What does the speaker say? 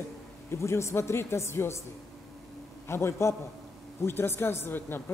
И будем смотреть на звезды. А мой папа будет рассказывать нам про